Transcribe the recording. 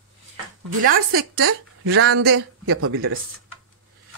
Dilersek de rende yapabiliriz.